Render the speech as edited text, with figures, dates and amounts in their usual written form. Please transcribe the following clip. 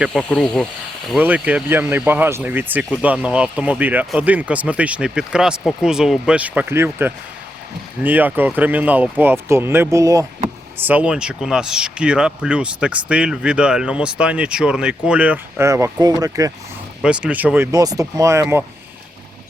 По кругу. Великий об'ємний багажний відсік у даного автомобіля. Один косметичний підкрас по кузову без шпаклівки. Ніякого криміналу по авто не було. Салончик у нас шкіра плюс текстиль в ідеальному стані, чорний колір, ева коврики, безключовий доступ маємо.